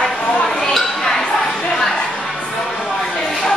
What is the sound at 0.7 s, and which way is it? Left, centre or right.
Clink, centre.